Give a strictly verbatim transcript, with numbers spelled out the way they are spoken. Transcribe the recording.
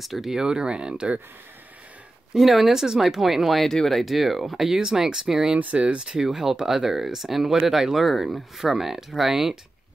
Or deodorant or, you know, and this is my point in why I do what I do. I use my experiences to help others. And what did I learn from it, right?